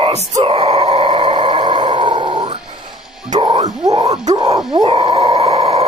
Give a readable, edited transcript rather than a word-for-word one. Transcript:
Die.